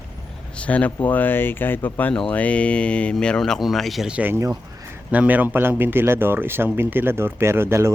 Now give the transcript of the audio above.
Sana po ay kahit papano ay meron akong na-share sa inyo na meron palang bentilador, isang bentilador pero dalawa.